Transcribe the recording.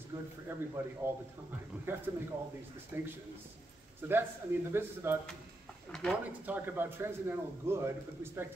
Good for everybody all the time. We have to make all these distinctions. So that's, I mean, the business about wanting to talk about transcendental good with respect